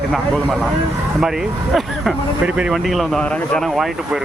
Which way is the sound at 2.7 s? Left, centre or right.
Centre.